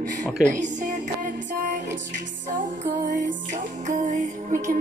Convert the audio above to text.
Ok.